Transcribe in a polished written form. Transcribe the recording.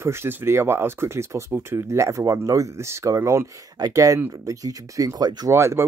push this video out as quickly as possible to let everyone know that this is going on. Again, YouTube's being quite dry at the moment.